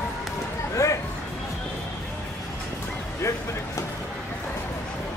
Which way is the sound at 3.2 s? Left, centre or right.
Left.